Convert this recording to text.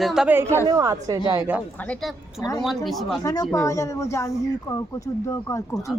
তবে এখানেও আছে জায়গা। ওখানেটা চলমান বেশি ভালো। এখানেও পাওয়া যাবে বলছে আলগি কচুর কচুর।